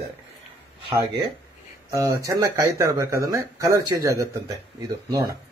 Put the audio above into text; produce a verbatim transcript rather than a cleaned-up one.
ಹಾಗೆ ಚೆನ್ನಾಗಿ ಕಾಯ್ತಾ ಇರಬೇಕಾದ್ರೆ ಕಲರ್ ಚೇಂಜ್ ಆಗುತ್ತಂತೆ ಇದು, ನೋಡೋಣ.